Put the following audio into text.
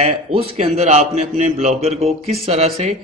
है उसके अंदर आपने अपने ब्लॉगर को किस तरह से।